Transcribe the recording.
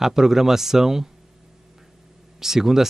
A programação de segunda a